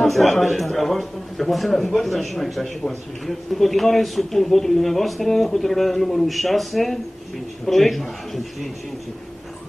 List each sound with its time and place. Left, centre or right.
0.0 s speech: centre